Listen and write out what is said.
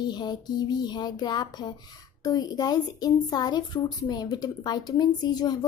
है, कीवी है, ग्रैप है। तो गाइज इन सारे फ्रूट्स में विटामिन सी जो है वो।